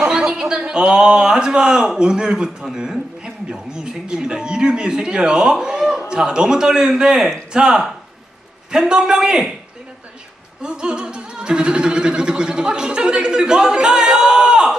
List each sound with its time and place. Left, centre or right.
0.1 s a man's voice: centre
10.6 s music: centre